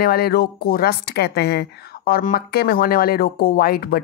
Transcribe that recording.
वाले रोग को रस्ट कहते हैं और मक्के में होने वाले रोग को वाइट बट।